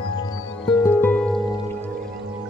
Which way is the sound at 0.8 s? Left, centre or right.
Centre.